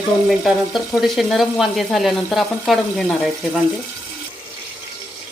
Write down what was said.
2 मिनिटानंतर थोडेसे नरम वांगे झाल्यानंतर आपण काढून घेणार आहेत हे वांगे.